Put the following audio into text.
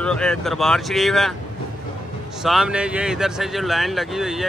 दरबार शरीफ है सामने, ये इधर से जो लाइन लगी हुई है।